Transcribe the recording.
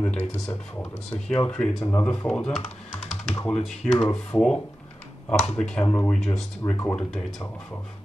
The dataset folder. So here I'll create another folder and call it Hero4 after the camera we just recorded data off of.